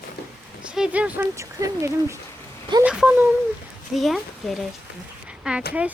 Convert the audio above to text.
Şeyden sonra çıkıyorum dedim işte. Telefonum diye geri açtım. Arkadaşlar.